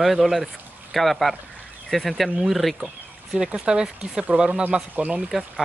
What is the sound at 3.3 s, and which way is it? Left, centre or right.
Speech, centre.